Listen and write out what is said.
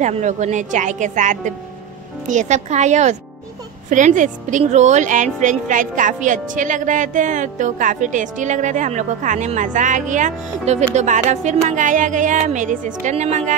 हम लोगों ने चाय के साथ ये सब खाया। और friends spring roll and French fries काफ़ी अच्छे लग रहे थे, तो काफ़ी टेस्टी लग रहे थे, हम लोग को खाने में मज़ा आ गया। तो फिर दोबारा फिर मंगाया गया, मेरी सिस्टर ने मंगाया।